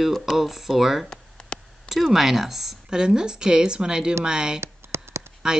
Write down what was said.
H2O4 2 minus. But in this case, when I do my